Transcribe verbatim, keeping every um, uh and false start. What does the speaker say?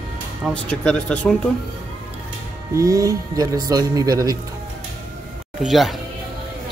Vamos a checar este asunto y ya les doy mi veredicto. Pues ya.